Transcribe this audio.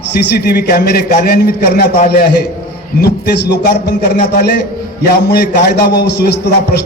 CCTV कॅमेरे कार्यान्वित करण्यात आले आहे. नुकतेच लोकार्पण करण्यात आले. यामुळे कायदा व सुव्यवस्था प्रश्न.